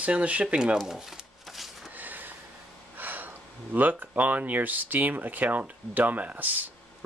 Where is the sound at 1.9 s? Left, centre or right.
Right.